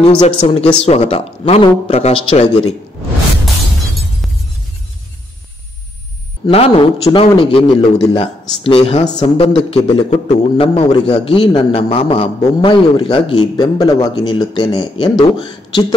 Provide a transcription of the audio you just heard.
News at 7ಗೆ ಸ್ವಾಗತ. ನಾನು ಪ್ರಕಾಶ್ ಚಳಗೇರಿ. ನಾನು ಚುನಾವಣೆಗೆ ನಿಲ್ಲುವುದಿಲ್ಲ. ಸ್ನೇಹ ಸಂಬಂಧಕ್ಕೆ ಬೆಲೆ ಕೊಟ್ಟು ನಮ್ಮವರಿಗಾಗಿ, ನನ್ನ ಮಾಮ ಬೊಮ್ಮಾಯಿಯವರಿಗಾಗಿ ಬೆಂಬಲವಾಗಿ ನಿಲ್ಲುತ್ತೇನೆ ಎಂದು ಚಿತ್ರ.